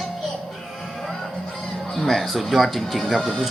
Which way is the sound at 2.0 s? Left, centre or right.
Centre.